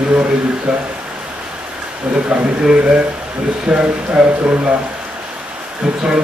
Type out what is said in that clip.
രചിച്ച ഒരു കവിതയുടെ ദൃശ്യാവിഷ്കാരത്തിലുള്ള സ്വിച്ച് ഓൺ.